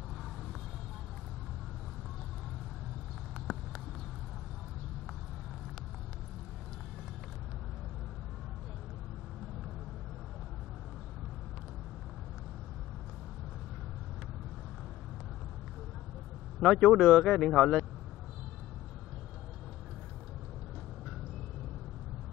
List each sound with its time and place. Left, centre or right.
16.5 s speech: centre